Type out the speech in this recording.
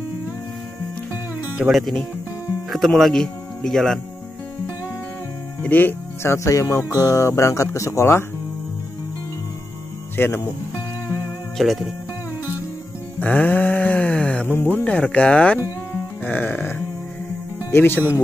Coba lihat ini, ketemu lagi di jalan. Jadi saat saya mau berangkat ke sekolah, saya nemu. Coba lihat ini. Ah, membundar kan? Nah, dia bisa.